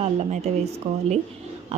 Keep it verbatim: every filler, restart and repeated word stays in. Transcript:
అల్లం అయితే వేసుకోవాలి.